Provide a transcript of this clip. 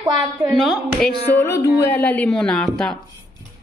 Quattro. No, e solo due alla limonata.